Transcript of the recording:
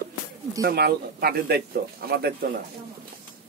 মাল পার্টির দায়িত্ব, আমার দায়িত্ব না।